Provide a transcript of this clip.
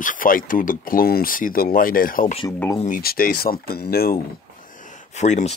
Fight through the gloom, see the light that helps you bloom each day something new. Freedom.